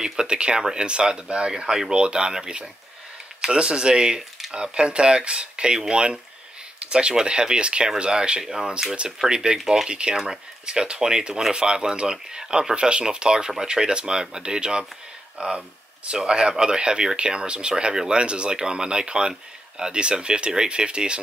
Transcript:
You put the camera inside the bag and how you roll it down and everything. So this is a Pentax K-1. It's actually one of the heaviest cameras I actually own, so it's a pretty big, bulky camera. It's got a 28 to 105 lens on it. I'm a professional photographer by trade. That's my day job. So I have other heavier cameras, I'm sorry, heavier lenses, like on my Nikon D750 or 850.